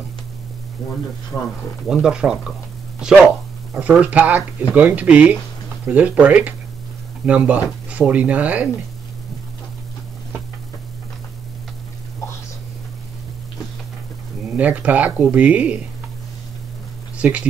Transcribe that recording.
Wander Franco. Wander Franco. So, our first pack is going to be, for this break, number 49. Awesome. Next pack will be 60.